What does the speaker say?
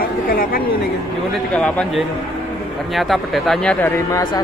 38 ini. Nyuwune 38 ya ini. Ternyata pedetannya dari Mas.